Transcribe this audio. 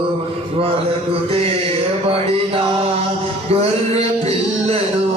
వదకు తేబడిన గొర్రె పిల్లను.